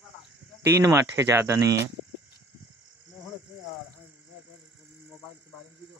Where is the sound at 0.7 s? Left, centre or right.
Right.